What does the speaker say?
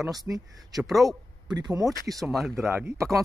Varnostni, čeprav pripomočki so malo dragi, pa konec.